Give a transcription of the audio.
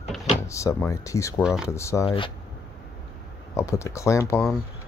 I'll set my T-square off to the side. I'll put the clamp on.